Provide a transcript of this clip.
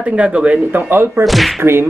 Ating gagawin itong all-purpose cream.